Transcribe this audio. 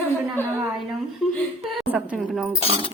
నాన్న వాయినం. సప్తమికి నోముకున్నాం.